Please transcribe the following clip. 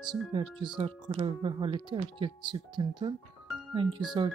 Için Bergüzar Korel ve Halit Ergenç çiftinden en güzel.